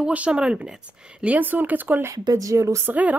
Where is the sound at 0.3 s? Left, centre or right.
Right.